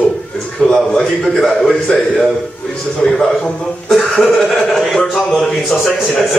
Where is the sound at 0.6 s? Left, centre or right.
Centre.